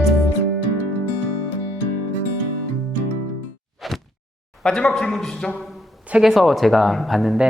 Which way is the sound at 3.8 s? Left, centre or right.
Centre.